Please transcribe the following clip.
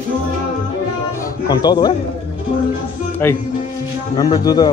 Con todo, ¿eh? Hey, remember do the